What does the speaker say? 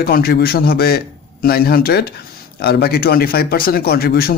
Contribution হবে 900, আর বাকি 25% contribution.